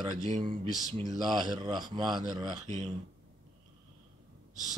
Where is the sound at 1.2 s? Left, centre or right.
Centre.